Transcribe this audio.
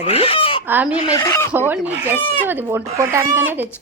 మేమైతే కోడిని జస్ట్ అది వండుకోవటానికనే.